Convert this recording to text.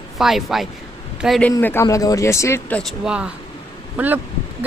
5 5 Trident में काम लगा। और ये सिल्क टच, वाह, मतलब।